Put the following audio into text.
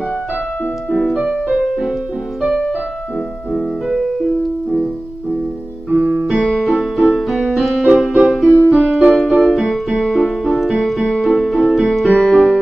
(no speech)